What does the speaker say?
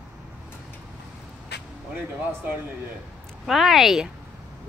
Monique, I'm not starting it yet. Why?